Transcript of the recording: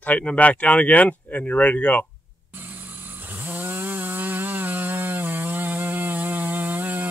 Tighten them back down again, and you're ready to go.